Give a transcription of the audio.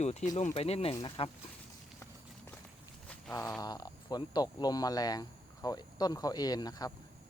อยู่ที่ลุ่มไปนิดหนึ่งนะครับ ฝนตกลมมาแรงเขาต้นเขาเอ็นนะครับ